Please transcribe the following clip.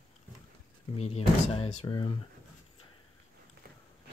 Medium-sized room.